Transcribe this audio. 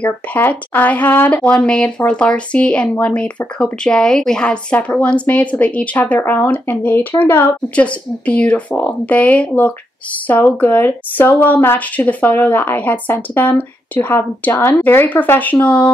your pet. I had one made for Larcy and one made for Cobj. We had separate ones made so they each have their own, and they turned out just beautiful. They looked so good, so well matched to the photo that I had sent to them to have done. Very professional.